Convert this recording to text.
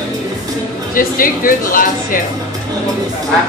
Just dig through the last two.